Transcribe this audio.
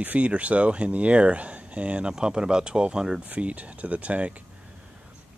Feet or so in the air, and I'm pumping about 1,200 feet to the tank.